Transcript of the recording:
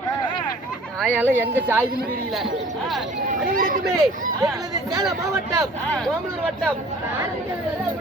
நாயால எங்க சாயுதுன்னு தெரியல. அனைவருக்குமே எங்களது சேலம் மாவட்டம் ஓமலூர் வட்டம்.